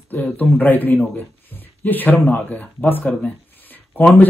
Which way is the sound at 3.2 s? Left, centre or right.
Left.